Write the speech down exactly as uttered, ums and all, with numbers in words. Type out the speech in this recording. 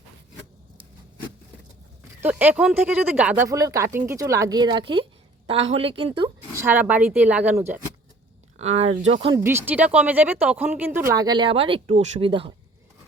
তো এখন থেকে যদি গাঁদা ফুলের কাটিং কিছু লাগিয়ে রাখি তাহলে কিন্তু সারা বাড়িতে লাগানো যাবে। আর যখন বৃষ্টিটা কমে যাবে তখন কিন্তু লাগালে আবার একটু অসুবিধা হয়।